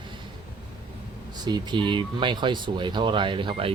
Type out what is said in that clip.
CP ไม่ค่อยสวยเท่าไรเลยครับ